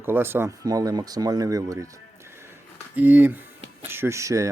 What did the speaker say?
Колеса мали максимальний виворіт. І що ще я